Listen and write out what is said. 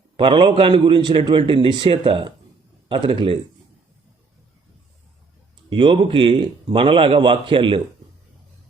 పరలోకాన్ని గురించినటువంటి నిశ్చయత అతనికి లేదు. యోబుకి మనలాగా వాక్యాలు లేవు.